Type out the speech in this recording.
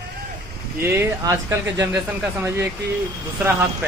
ये आजकल के जनरेशन का समझिए कि दूसरा हाथ पैर।